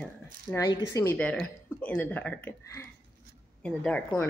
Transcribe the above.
Now you can see me better in the dark corner.